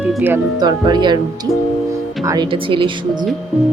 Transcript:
পেঁপে আলুর তরকারি আর রুটি, আর এটা ছেলের সুজি।